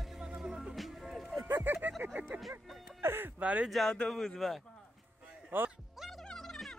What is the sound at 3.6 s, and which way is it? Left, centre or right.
Music, centre.